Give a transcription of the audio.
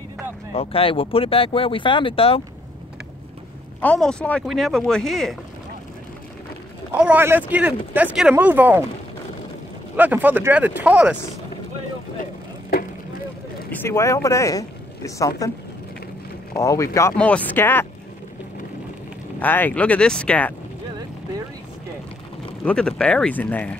Okay, we'll put it back where we found it though. Almost like we never were here. All right, let's get a move on. Looking for the dreaded tortoise. You see way over there is something. Oh, we've got more scat. Hey, look at this scat. Yeah, that's berry scat. Look at the berries in there.